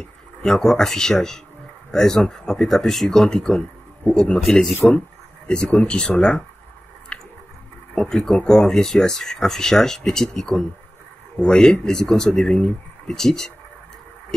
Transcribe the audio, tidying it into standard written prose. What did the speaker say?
Il y a encore affichage. Par exemple, on peut taper sur grande icône pour augmenter les icônes qui sont là. On clique encore, on vient sur affichage, petite icône. Vous voyez, les icônes sont devenues petites.